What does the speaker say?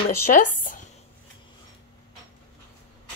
Delicious.